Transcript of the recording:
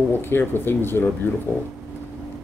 Will care for things that are beautiful.